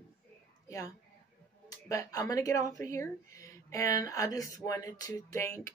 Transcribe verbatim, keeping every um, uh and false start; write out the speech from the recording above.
Yeah. But I'm gonna get off of here. And I just wanted to thank